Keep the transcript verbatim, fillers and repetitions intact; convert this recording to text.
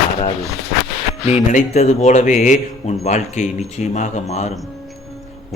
மாறாது. நீ நினைத்தது போலவே உன் வாழ்க்கை நிச்சயமாக மாறும்.